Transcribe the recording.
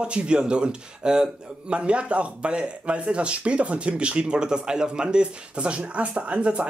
Motivierende und man merkt auch, weil es etwas später von Tim geschrieben wurde, das I Love Mondays, dass er schon erste Ansätze.